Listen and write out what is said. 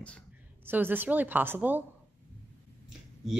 So is this really possible?